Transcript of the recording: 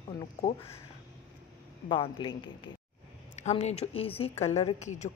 उनको बांध लेंगे। हमने जो इजी कलर की जो।